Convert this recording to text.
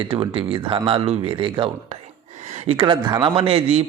విధానాలు వేరేగా ఉంటాయి. ఇక్కడ ధనం అనేది